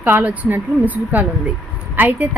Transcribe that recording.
Call వచ్చినట్లు missed call ఉంది. అయితే.